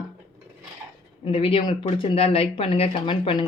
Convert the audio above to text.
இந்த வீடியோ உங்களுக்கு பிடிச்சிருந்தா லைக் பண்ணுங்கள், கமெண்ட் பண்ணுங்கள்.